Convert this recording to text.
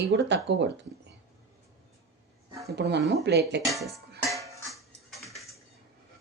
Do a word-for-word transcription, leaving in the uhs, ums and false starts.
నెయ్యి కూడా తక్కువ పడుతుంది. ఇప్పుడు మనము ప్లేట్లోకి వేసేసుకుందాం.